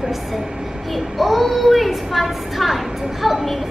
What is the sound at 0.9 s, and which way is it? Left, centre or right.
A woman's voice, centre.